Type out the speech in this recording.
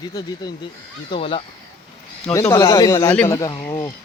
Dito, hindi. Dito wala. Yan No, ito malalim, talaga, yan malalim. Talaga. Oo.